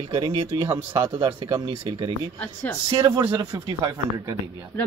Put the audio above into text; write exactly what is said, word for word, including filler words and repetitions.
करेंगे तो ये हम सात हजार से कम नहीं सेल करेंगे। अच्छा। सिर्फ और सिर्फ fifty five hundred का देंगे आप।